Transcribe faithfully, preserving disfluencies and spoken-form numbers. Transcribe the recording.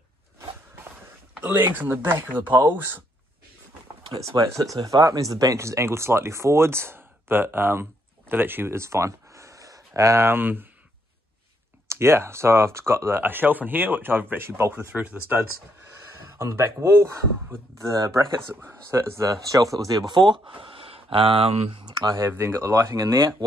The legs on the back of the poles. That's the way it sits so far. It means the bench is angled slightly forwards, but um, that actually is fine. Um, yeah, so I've got the, a shelf in here, which I've actually bolted through to the studs on the back wall with the brackets. So that is the shelf that was there before. Um, I have then got the lighting in there.